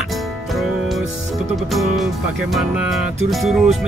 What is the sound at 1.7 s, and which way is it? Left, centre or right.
Speech, centre.